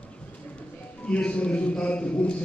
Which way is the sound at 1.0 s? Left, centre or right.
Left.